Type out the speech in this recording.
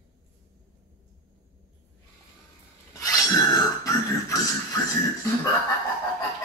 Here, piggy, piggy, piggy.